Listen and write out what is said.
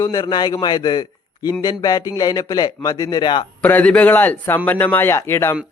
നിർണായകമായത് Indian batting ലൈനപ്പിലെ മധ്യനിര. പ്രതിഭകളാൽ സമ്പന്നമായ ഇടം.